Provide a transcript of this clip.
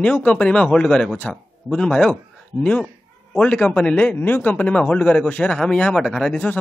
New कम्पनीमा hold गरेको छ, बुझ्नुभयो? ओल्ड कम्पनीले न्यू कम्पनीमा होल्ड गरेको सेयर हामी यहाँबाट घटाइदिन्छौँ।